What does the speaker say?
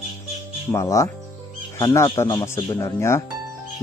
Malah, Hana atau nama sebenarnya.